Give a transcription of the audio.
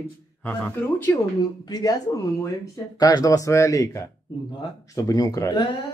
Ага. Подкручиваем, привязываем и моемся. Каждого своя лейка. Ну да. Чтобы не украли. Да.